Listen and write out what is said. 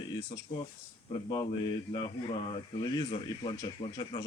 І Сашко придбали для ГУРа телевізор і планшет. Планшет, на